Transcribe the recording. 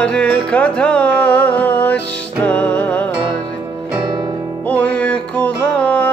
Arkadaşlar, uykular.